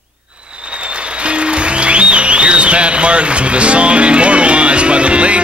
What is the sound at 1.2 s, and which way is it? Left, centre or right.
Speech, right.